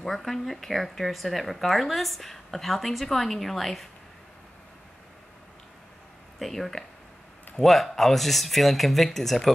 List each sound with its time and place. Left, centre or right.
0.0 s speech: centre
6.4 s speech: centre